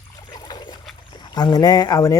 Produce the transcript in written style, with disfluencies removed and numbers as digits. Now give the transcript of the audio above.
അങ്ങനെ അവനെ.